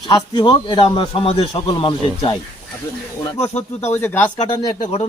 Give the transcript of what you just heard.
শাস্তি হোক, এটা আমরা সমাজের সকল মানুষের চাই। শত্রুতা, ওই যে গাছ কাটা নিয়ে একটা ঘটনা।